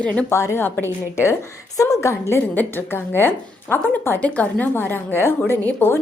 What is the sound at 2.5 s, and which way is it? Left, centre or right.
A woman's voice, left.